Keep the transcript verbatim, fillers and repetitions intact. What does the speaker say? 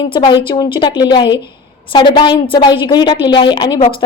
Inch बाहीची उंची टाकलेली आहे, साडे दहा इंच बाहीची घडी टाकलेली आहे आणि बॉक्स.